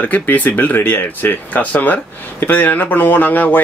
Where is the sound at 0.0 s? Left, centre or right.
Left.